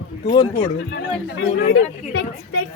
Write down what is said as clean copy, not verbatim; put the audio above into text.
ತೂವೊಂದು ಪೋಡು.